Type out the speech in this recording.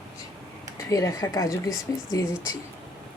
ধুয়ে রাখা কাজু কিশমিশ দিয়ে দিচ্ছি।